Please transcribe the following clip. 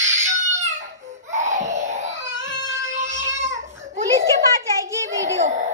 Police के पास जाएगी ये वीडियो।